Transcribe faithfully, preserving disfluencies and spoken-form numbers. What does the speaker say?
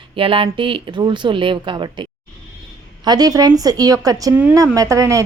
ఎలాంటి రూల్స్ లేవు కాబట్టి. అది ఫ్రెండ్స్, ఈ యొక్క చిన్న మెథడ్ అనేది.